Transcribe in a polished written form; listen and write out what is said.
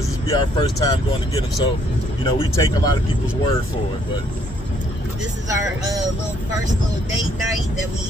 This will be our first time going to get them, so, you know, we take a lot of people's word for it, but this is our little first little date night that we